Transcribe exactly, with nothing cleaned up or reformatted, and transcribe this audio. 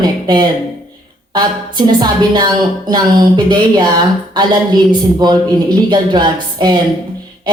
Connected. At sinasabi ng ng P D E A, Alan Lim is involved in illegal drugs and.